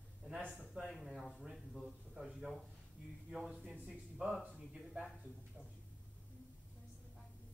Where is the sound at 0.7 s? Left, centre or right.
Centre.